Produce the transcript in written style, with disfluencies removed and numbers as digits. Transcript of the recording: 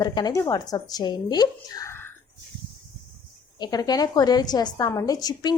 అనేది వాట్సాప్ చేయండి. ఎక్కడికైనా కొరియర్ చేస్తామండి. షిప్పింగ్.